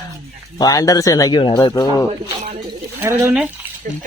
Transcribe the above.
Under सेना घेऊन आला तो. अरे जाऊन.